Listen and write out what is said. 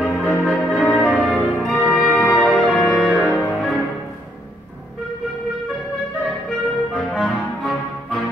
(no speech)